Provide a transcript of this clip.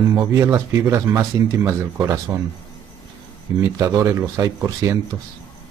Conmovía las fibras más íntimas del corazón. Imitadores los hay por cientos.